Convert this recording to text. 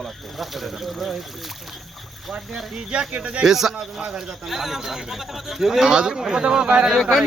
हे.